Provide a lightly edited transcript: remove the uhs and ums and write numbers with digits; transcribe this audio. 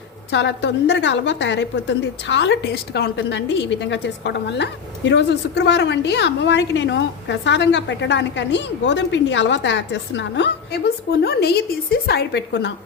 చాలా తొందరగా హల్వా తయారైపోతుంది, చాలా టేస్ట్గా ఉంటుందండి ఈ విధంగా చేసుకోవడం వల్ల. ఈరోజు శుక్రవారం అండి. అమ్మవారికి నేను ప్రసాదంగా పెట్టడానికని గోధుమ పిండి హల్వా తయారు చేస్తున్నాను. టేబుల్ స్పూను నెయ్యి తీసి సైడ్ పెట్టుకున్నాం.